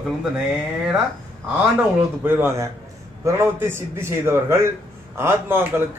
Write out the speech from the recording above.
இருந்து நேராக ஆண்ட உலகத்துக்கு போயிடுவாங்க. பிரணவத்தை சித்தி செய்தவர்கள் ஆத்மாக்களுக்கு.